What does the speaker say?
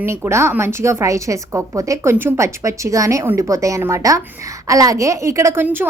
అన్నీ కూడా మంచిగా ఫ్రై చేసుకోకపోతే కొంచెం పచ్చి పచ్చిగానే ఉండిపోతాయి అన్నమాట. అలాగే ఇక్కడ కొంచెం.